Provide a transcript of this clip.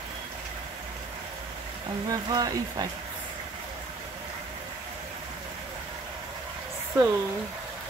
A river effect. So.